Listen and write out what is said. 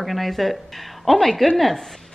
Organize it. Oh my goodness.